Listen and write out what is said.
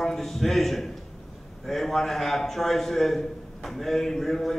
Decisions. They want to have choices, and they really